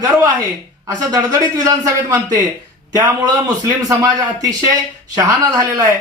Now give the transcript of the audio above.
गर्व आहे असं धडधडीत विधानसभेत म्हणते. त्यामुळं मुस्लिम समाज अतिशय शहाणा झालेला आहे.